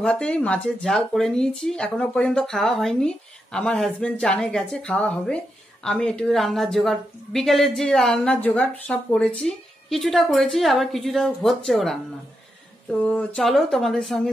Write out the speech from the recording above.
ভাতে মাছের ঝাল করে নিয়েছি, এখনো পর্যন্ত খাওয়া হয়নি। আমার হাজবেন্ড চানে গেছে, খাওয়া হবে। আমি একটু রান্নার জোগাড়, বিকেলের যে রান্নার জোগাড় সব করেছি, কিছুটা করেছি, আবার কিছুটা হচ্ছেও রান্না। তো চলো তোমাদের সঙ্গে।